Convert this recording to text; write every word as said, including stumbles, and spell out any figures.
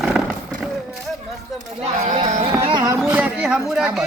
મસ્ત મજા. હમુ રાખી, હમુ રાખી.